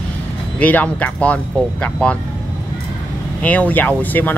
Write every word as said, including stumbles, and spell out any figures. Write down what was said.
Ghi đông carbon, phuộc carbon, heo dầu Shimano.